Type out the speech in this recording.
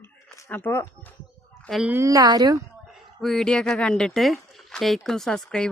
അപ്പോൾ എല്ലാവരും വീഡിയോ ഒക്കെ കണ്ടിട്ട് ലൈക്കും സബ്സ്ക്രൈബും.